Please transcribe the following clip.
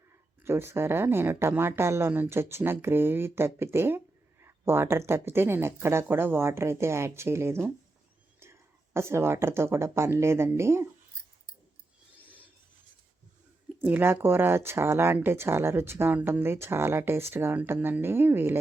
చూసారా, నేను టమాటాల్లో నుంచి వచ్చిన గ్రేవీ తప్పితే, వాటర్ తప్పితే నేను ఎక్కడా కూడా వాటర్ అయితే యాడ్ చేయలేదు. అసలు వాటర్తో కూడా పని లేదండి. ఇలా కూర చాలా అంటే చాలా రుచిగా ఉంటుంది, చాలా టేస్ట్గా ఉంటుందండి. వీలైతే.